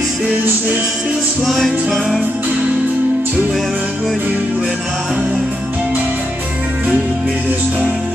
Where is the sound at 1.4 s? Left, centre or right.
Centre.